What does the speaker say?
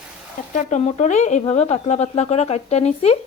একটা টমেটোরে এইভাবে পাতলা পাতলা করে কাটটা নিছি।